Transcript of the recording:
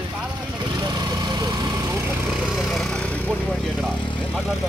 నేను గల్లీలో చెప్పలేదు. మీరు రిపోర్ట్ ఇవ్వండి. అక్కడ నేను మాట్లాడతాను.